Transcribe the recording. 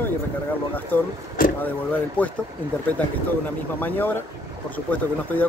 Y recargarlo a Gastón a devolver el puesto. Interpretan que es toda una misma maniobra. Por supuesto que no estoy de